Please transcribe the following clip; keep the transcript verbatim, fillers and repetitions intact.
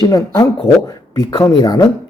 는 않고 become이라는.